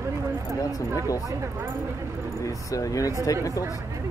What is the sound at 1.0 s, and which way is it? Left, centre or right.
Speech, left.